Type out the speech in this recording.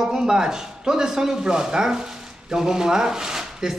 Kombat. Todas são New Pro, tá? Então vamos lá testar.